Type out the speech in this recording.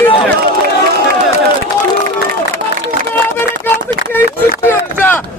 Berabere kaldık diye hiç tutmuyoruz ha.